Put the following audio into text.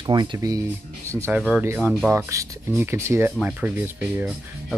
Going to be, since I've already unboxed, and you can see that in my previous video,